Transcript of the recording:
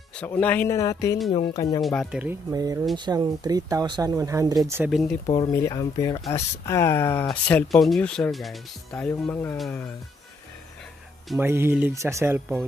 So unahin na natin yung kanyang battery. Mayroon siyang 3,174 mAh as a cellphone user guys. Tayong mga mahihilig sa cellphone.